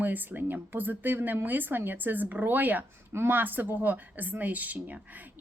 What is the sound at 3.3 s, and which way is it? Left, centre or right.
A woman's voice, right.